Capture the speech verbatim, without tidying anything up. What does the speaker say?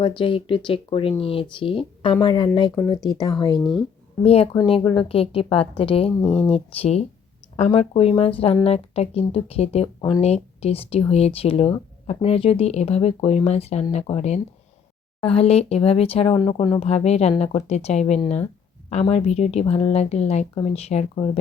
পর্যায়ে একটু চেক করে নিয়েছি, আমার রান্নায় কোনো তিতা হয়নি। আমি এখন এগুলোকে একটি পাত্রে নিয়ে নিচ্ছি। আমার কই মাছ রান্নাটা কিন্তু খেতে অনেক টেস্টি হয়েছিল। আপনারা যদি এভাবে কই মাছ রান্না করেন তাহলে এভাবে ছাড়া অন্য কোনোভাবেই রান্না করতে চাইবেন না। আমার ভিডিওটি ভালো লাগলে like, comment, share করবেন।